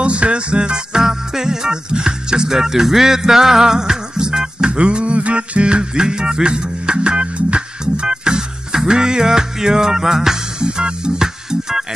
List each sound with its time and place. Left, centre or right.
0.0 s music: right; by 10.4 s centre
10.6 s music: right